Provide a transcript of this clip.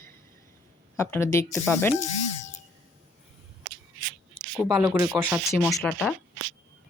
আপনারা দেখতে পাবেন। খুব ভালো করে কষাচ্ছি মশলাটা।